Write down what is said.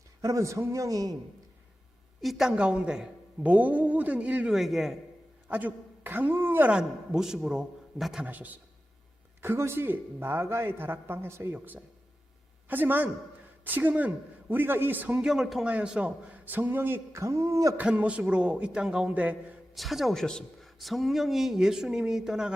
여러분, 성령이 이 땅 가운데 모든 인류에게 아주 강렬한 모습으로 나타나셨어요. 그것이 마가의 다락방에서의 역사예요. 하지만 지금은 우리가 이 성경을 통하여서 성령이 강력한 모습으로 이 땅 가운데 찾아오셨습니다. 성령이 예수님이 떠나가.